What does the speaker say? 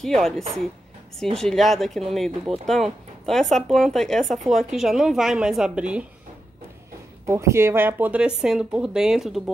Aqui, olha, esse engilhado aqui no meio do botão. Então essa planta, essa flor aqui já não vai mais abrir, porque vai apodrecendo por dentro do